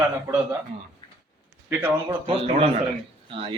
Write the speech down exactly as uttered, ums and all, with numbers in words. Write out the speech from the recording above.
ಕೊಡೋದು. ಹ್ಮ್. ಬೇಕಾದ್ರೆ ಅವ್ನು ಕೂಡ ತೋರಿಸ್ತೀನಿ ನೋಡೋಣ. ಸರ್ ನಿಮ್ಗೆ. ಹಾ.